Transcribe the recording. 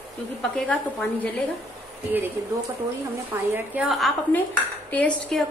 क्योंकि पकेगा तो पानी जलेगा। तो ये देखिए 2 कटोरी हमने पानी ऐड किया। आप अपने टेस्ट के।